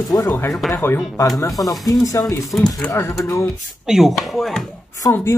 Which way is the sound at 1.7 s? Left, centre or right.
Left.